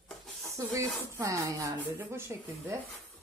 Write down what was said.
Sıvıyı tutmayan yerleri bu şekilde.